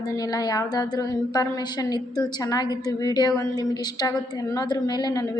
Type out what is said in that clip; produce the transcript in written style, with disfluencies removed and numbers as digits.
ಅದನ್ನೆಲ್ಲ ಯಾವುದಾದ್ರೂ ಇನ್ಫಾರ್ಮೇಷನ್ ಇತ್ತು, ಚೆನ್ನಾಗಿತ್ತು, ವೀಡಿಯೋ ಒಂದು ನಿಮ್ಗೆ ಇಷ್ಟ ಆಗುತ್ತೆ ಅನ್ನೋದ್ರ ಮೇಲೆ ನಾನು.